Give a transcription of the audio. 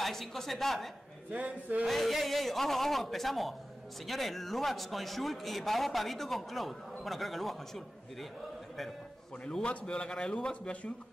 Hay 5 setups, ¿eh? Ey, ey, ey, ojo, ojo, empezamos. Señores, Luvax con Shulk y Pavo Pavito con Cloud. Bueno, creo que Luvax con Shulk, diría. Espero. Pone Luvax, veo la cara de Luvax, veo a Shulk.